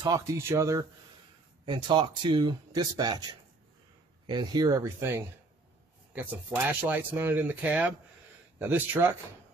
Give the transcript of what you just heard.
Talk to each other and talk to dispatch and hear everything. Got some flashlights mounted in the cab. Now this truck,